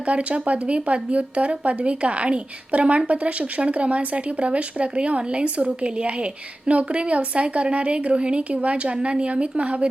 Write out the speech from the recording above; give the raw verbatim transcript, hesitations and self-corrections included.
प्रकारच्या पदवी, पदव्युत्तर, पदविका आणि प्रमाणपत्र शिक्षणक्रमांसाठी प्रवेश प्रक्रिया ऑनलाईन सुरू केली आहे. नोकरी, व्यवसाय करणारे, गृहिणी किंवा ज्यांना नियमित महाविद्यालय.